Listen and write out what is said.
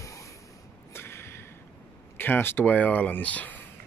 Castaway Islands.